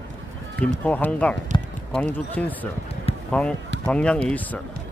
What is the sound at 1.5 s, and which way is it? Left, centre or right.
Clip-clop, centre.